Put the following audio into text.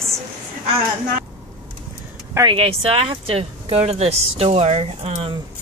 Alright guys, so I have to go to the store.